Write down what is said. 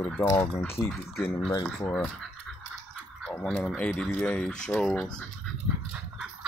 The dog and keep getting him ready for one of them ADBA shows.